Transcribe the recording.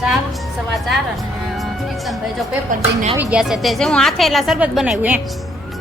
4, 4:15 અને કિશનભાઈ જો પેપર દઈને આવી ગયા છે. તે હું હાથે એટલા શરબત બનાવ્યું હે.